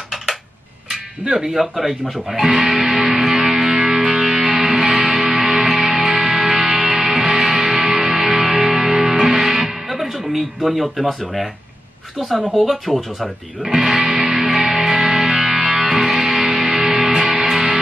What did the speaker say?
ではリアからいきましょうかね。やっぱりちょっとミッドに寄ってますよね。太さの方が強調されている。